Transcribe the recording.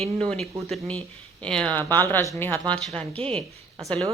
నిన్ను, నీ కూతుర్ని, బాలరాజుని హతమార్చడానికి అసలు.